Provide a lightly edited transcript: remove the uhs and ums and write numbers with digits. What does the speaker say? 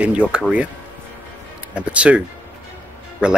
In your career. Number two,